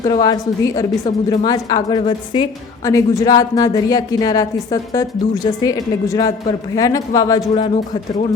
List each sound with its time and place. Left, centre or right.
0.0 s a woman's voice: centre
1.0 s a woman's voice: left
1.5 s a woman's voice: centre